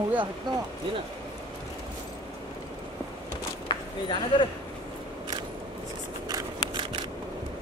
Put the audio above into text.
हो गया, हटना। ये ना। ये जाना जरा।